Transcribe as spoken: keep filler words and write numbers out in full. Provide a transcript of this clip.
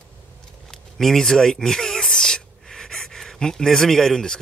ミミズがい、ミミズじゃ、ネズミがいるんですけど。